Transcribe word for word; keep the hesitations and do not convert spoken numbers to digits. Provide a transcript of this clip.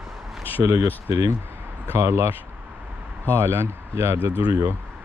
Şöyle göstereyim. Karlar halen yerde duruyor.